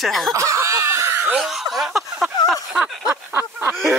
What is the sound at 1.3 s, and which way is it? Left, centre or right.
Speech, centre.